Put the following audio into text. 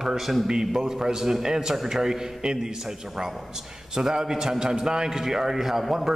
Person be both president and secretary in these types of problems. So that would be 10 times 9 because you already have one person.